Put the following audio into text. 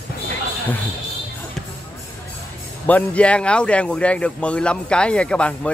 Bên Giang áo đen quần đen được 15 cái nha các bạn.